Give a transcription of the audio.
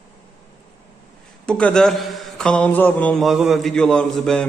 Bu qədər. Kanalımıza abunə olmağı və videolarımızı bəyənməyi.